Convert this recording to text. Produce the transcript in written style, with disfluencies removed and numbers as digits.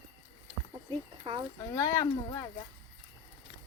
A big house.